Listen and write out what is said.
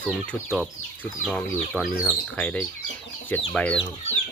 สมชุดตอบชุดน้องอยู่ตอนนี้ครับไข่ได้7ใบแล้วครับ